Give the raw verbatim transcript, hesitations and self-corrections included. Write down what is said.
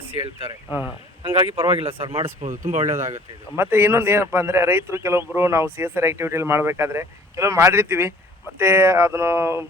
ಹೇಳ್ತಾರೆ. ಹಾಂ. ಹಂಗಾಗಿ ಪರವಾಗಿಲ್ಲ ಸರ್, ಮಾಡಿಸ್ಬೋದು, ತುಂಬ ಒಳ್ಳೇದಾಗುತ್ತೆ ಇದು. ಮತ್ತೆ ಇನ್ನೊಂದು ಏನಪ್ಪ ಅಂದರೆ, ರೈತರು ಕೆಲವೊಬ್ಬರು ನಾವು C S R ಆ್ಯಕ್ಟಿವಿಟಿಲಿ ಮಾಡಬೇಕಾದ್ರೆ ಕೆಲವು ಮಾಡಿರ್ತೀವಿ, ಮತ್ತು ಅದನ್ನು.